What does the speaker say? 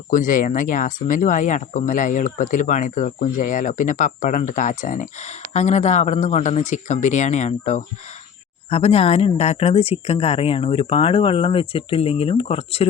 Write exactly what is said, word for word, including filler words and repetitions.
ചെയ്യാം. എന്നാൽ ഗ്യാസുമ്മലുമായി അടപ്പുമ്മലായി എളുപ്പത്തിൽ പണി തീർക്കുകയും ചെയ്യാമല്ലോ. പിന്നെ പപ്പടം ഉണ്ട് കാച്ചാൻ. അങ്ങനെ ദാ അവിടെ നിന്ന് കൊണ്ടുവന്ന ചിക്കൻ ബിരിയാണിയാണ് കേട്ടോ. അപ്പോൾ ഞാൻ ഉണ്ടാക്കണത് ചിക്കൻ കറിയാണ്. ഒരുപാട് വെള്ളം വെച്ചിട്ടില്ലെങ്കിലും കുറച്ചൊരു.